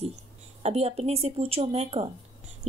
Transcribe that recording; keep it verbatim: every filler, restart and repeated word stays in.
अभी अपने से पूछो मैं कौन।